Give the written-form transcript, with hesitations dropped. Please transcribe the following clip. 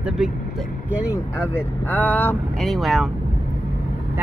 The beginning of it. Anyway.